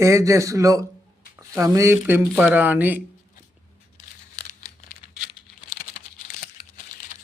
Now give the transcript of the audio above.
తేజస్సులో సమీపింపరాని.